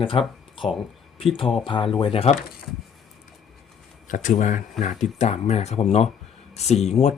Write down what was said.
นะครับของพี่ทอพารวยนะครับ ก็ถือว่าน่าติดตามมากครับผมเนาะ4งวด